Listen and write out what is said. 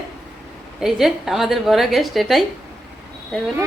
এই যে আমাদের বড় গেস্ট এটাই। তাই বলো।